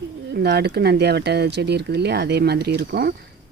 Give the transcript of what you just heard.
இந்த அடுக்கு நந்தியாவட்டை செடி இருக்குது இல்லையா, அதே மாதிரி இருக்கும்.